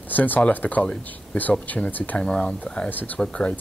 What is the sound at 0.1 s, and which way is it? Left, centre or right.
Speech, left.